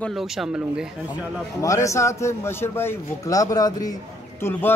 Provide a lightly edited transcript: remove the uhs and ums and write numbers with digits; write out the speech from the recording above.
कौन लोग शामिल होंगे? हमारे साथ मुबशर भाई, वकला बरादरी, तुलबा।